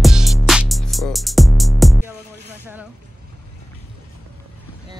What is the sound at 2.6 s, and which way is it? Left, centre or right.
Vehicle, centre.